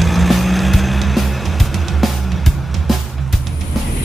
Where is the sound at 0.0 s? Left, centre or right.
Centre.